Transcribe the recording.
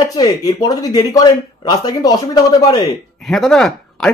যাচ্ছে, এরপরও যদি দেরি করেন রাস্তায় কিন্তু অসুবিধা হতে পারে। হ্যাঁ দাদা, আর।